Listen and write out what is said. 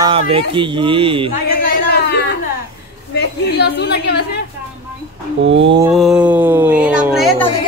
Becky G. ¿Y Ozuna qué va a hacer? Oh. La prenda.